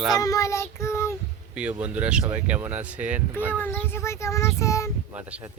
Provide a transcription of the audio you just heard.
আসসালামু আলাইকুম। প্রিয় বন্ধুরা, সবাই কেমন আছেন? প্রিয় বন্ধুরা, সবাই কেমন আছেন? মাদ্রাসা।